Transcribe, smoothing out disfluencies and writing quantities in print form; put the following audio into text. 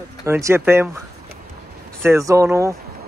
Începem sezonul.